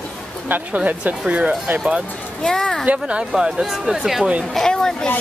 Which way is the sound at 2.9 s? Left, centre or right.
Right.